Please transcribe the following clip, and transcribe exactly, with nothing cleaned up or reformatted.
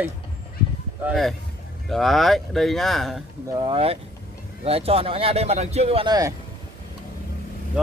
Đây. Đấy, đây nhá. Đấy. Đấy, tròn các bạn nhá, đây mặt đằng trước các bạn ơi.